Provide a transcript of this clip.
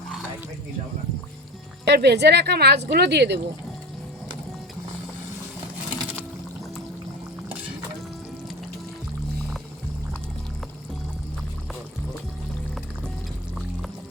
এবার ভেজে রাখা মাছগুলো দিয়ে দেব।